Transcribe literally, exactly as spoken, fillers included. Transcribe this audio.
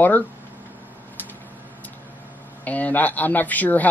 Water. And I, I'm not sure how.